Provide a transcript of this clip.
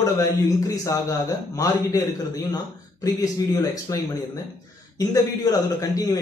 Value increase ஆக ஆக மாறிக்கிட்டே இருக்கிறதையும் நான் ப்ரீவியஸ் வீடியோல எக்ஸ்பிளைன் பண்ணியிருந்தேன். இந்த வீடியோல அதோட கண்டினியூ.